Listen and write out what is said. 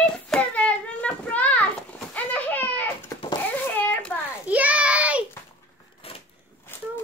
Scissors and a brush and a hair bun. Yay! So